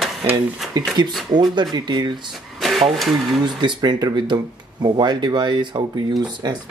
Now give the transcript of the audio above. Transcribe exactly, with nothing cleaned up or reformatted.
And it gives all the details how to use this printer with the mobile device, how to use as